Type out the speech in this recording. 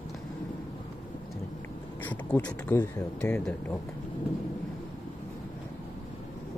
छुटकू छुटकू से होते हैं इधर डॉग।